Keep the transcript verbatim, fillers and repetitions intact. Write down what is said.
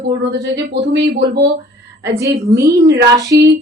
পূরণ হতে চলেছে। প্রথমেই বলবো যে মীন রাশি।